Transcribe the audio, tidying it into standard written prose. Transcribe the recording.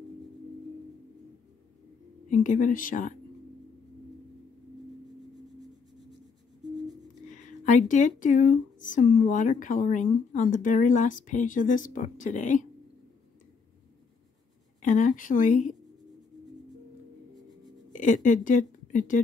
And give it a shot. I did do some watercoloring on the very last page of this book today. And actually, it did